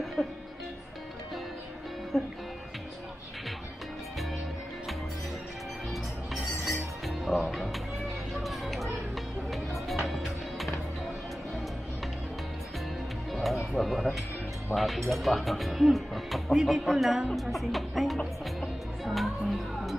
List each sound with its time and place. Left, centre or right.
0.0 s music: centre
7.1 s music: centre
13.3 s music: centre
14.7 s speech: centre
17.3 s music: centre